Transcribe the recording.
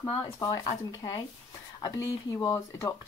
It's by Adam Kay. I believe he was a doctor.